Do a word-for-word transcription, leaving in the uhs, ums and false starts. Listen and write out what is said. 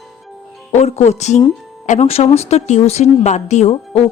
ওর coaching এবং সমস্ত tuition বাদ দিয়েও ও।